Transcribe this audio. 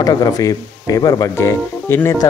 Photography paper ಬಗ್ಗೆ ಇನ್ನಿತರ.